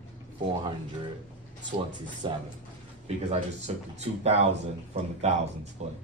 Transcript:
427, because I just took the 2,000 from the thousands place.